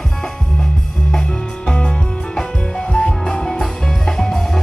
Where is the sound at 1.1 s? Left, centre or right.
Centre.